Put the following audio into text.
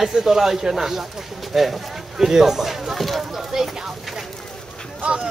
还是多绕一圈呐，哎，运动嘛。走这一条。